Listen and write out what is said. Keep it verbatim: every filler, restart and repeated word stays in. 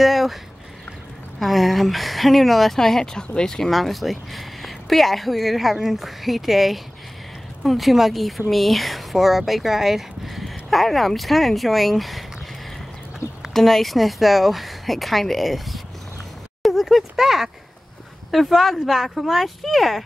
Though, um, I don't even know last time I had chocolate ice cream, honestly. But yeah, I hope you guys are having a great day. A little too muggy for me for a bike ride. I don't know, I'm just kinda enjoying the niceness though. It kinda is. Look what's back. The frog's back from last year.